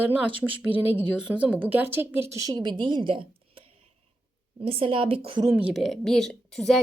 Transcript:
Açmış birine gidiyorsunuz ama bu gerçek bir kişi gibi değil de mesela bir kurum gibi, bir tüzel.